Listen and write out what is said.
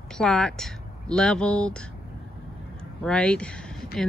Plot leveled right in.